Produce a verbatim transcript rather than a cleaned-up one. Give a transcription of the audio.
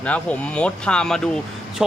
นะครับผมมดพามาดูชม